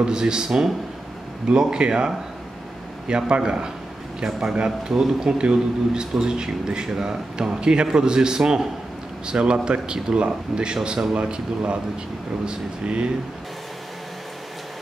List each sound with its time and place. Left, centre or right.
0.0 s a man's voice: centre